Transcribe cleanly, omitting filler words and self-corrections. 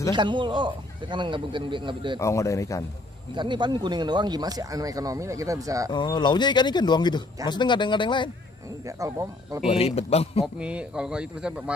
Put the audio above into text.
Ikan mulu. Karena nggak mungkin nggak duit. Oh, nggak ada ikan. Ikan ini paling kuningan doang, gimana sih anu ekonomi kita bisa. Oh, launya ikan-ikan doang gitu. Maksudnya nggak ada yang lain? Enggak, kalau pom, kalau ribet bang. Pop mie, kalau itu bisa.